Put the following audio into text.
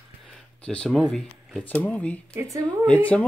It's a movie. It's a movie. It's a movie. It's a movie.